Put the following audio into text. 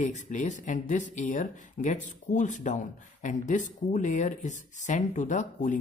Takes place and this air gets cools down, and this cool air is sent to the cooling.